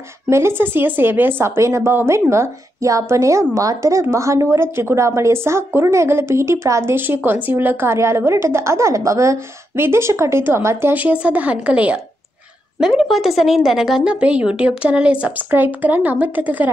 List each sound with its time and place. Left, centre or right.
0.3 s speech: right
11.0 s speech: centre
12.8 s speech: centre; by 16.7 s right